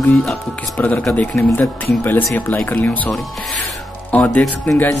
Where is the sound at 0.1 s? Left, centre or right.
Centre.